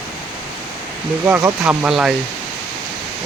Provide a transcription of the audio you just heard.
นึกว่าเขาทำอะไร